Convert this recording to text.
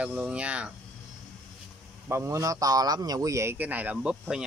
Luôn nha. Bông của nó to lắm nha quý vị, cái này là búp thôi nha.